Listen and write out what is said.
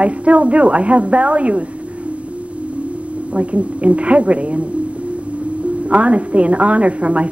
I still do. I have values like integrity and honesty and honor for my